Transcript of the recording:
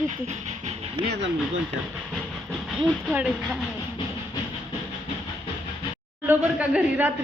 ने जा मग दोन चार. मूत काढायचं. आलो बरं का घरी रात्री.